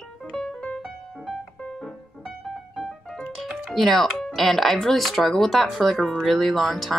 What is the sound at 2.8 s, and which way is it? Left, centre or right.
Music, centre.